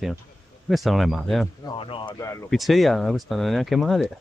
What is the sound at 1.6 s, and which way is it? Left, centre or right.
Speech, left.